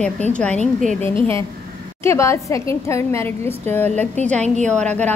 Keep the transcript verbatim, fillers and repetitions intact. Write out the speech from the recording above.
अपनी ज्वाइनिंग दे देनी है। उसके बाद second third merit list लगती जाएंगी और अगर।